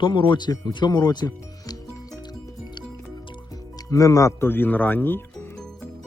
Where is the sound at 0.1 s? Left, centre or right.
Left.